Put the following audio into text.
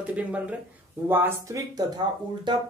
प्रतिबिंब बन रहे, वास्तविक तथा उल्टा।